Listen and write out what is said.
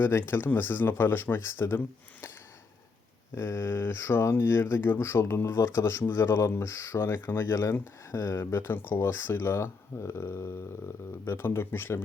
Denk geldim ve sizinle paylaşmak istedim. Şu an yerde görmüş olduğunuz arkadaşımız yaralanmış. Şu an ekrana gelen beton kovasıyla beton dökme işlemi.